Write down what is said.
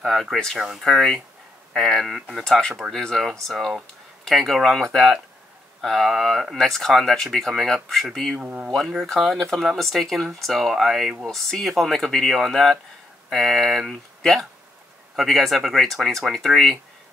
Grace Caroline Curry, and Natasha Bordizzo, so can't go wrong with that. Next con that should be coming up should be WonderCon, if I'm not mistaken, so I will see if I'll make a video on that. And yeah, hope you guys have a great 2023.